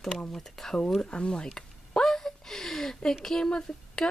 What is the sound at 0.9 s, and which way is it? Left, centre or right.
Speech, left.